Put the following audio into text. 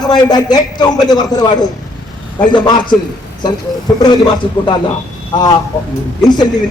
ഭാഗമായുണ്ടായിരുന്ന ഏറ്റവും വലിയ വർധനവാണ് കഴിഞ്ഞ മാർച്ചിൽ, ഫെബ്രുവരി മാർച്ചിൽ കൊണ്ടുവന്ന ആ ഇൻസെന്റീവ്.